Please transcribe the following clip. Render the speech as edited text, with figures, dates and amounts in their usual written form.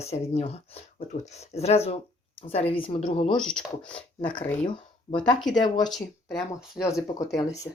Від нього. Отут. Зразу зараз візьму другу ложечку, накрию, бо так іде в очі, прямо сльози покотилися.